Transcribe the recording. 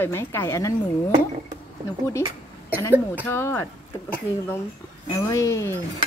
อยไหมไก่อันนั้นหมู หนูพูดดิ อันนั้นหมูทอด เอ้ย